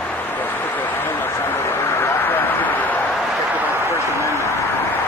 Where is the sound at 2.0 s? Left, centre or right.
Left.